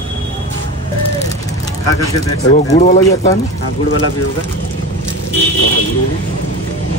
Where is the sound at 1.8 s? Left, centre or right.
Centre.